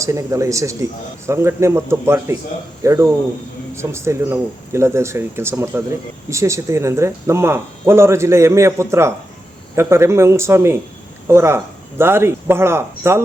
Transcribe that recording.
ಸೈನಿಕ ದಳ SSD ಸಂಘಟನೆ ಮತ್ತು ಪಾರ್ಟಿ ಎರಡೂ ಸಂಸ್ಥೆಯಲ್ಲೂ ನಾವು ಜಿಲ್ಲಾಧ್ಯಕ್ಷರಾಗಿ ಕೆಲಸ ಮಾಡ್ತಾ ಇದ್ರಿ. ವಿಶೇಷತೆ ಏನಂದರೆ, ನಮ್ಮ ಕೋಲಾರ ಜಿಲ್ಲೆಯ ಹೆಮ್ಮೆಯ ಪುತ್ರ ಡಾಕ್ಟರ್ ಎಂ ವೆಂಕಟಸ್ವಾಮಿ ಅವರ ದಾರಿ ಬಹಳ.